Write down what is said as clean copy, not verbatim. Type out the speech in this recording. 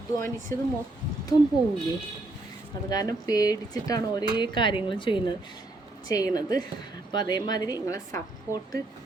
അധ്വാനിച്ചത് മൊത്തം പോവില്ലേ? അത് കാരണം പേടിച്ചിട്ടാണ് ഓരോ കാര്യങ്ങളും ചെയ്യണത്. അപ്പോൾ അതേമാതിരി നിങ്ങളെ സപ്പോർട്ട്.